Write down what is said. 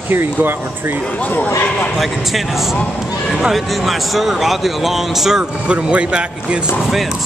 Here you can go out and retrieve the court, like in tennis. And when I do my serve, I'll do a long serve to put them way back against the fence.